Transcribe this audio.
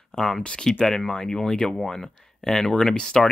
Just keep that in mind. You only get one. And we're going to be starting.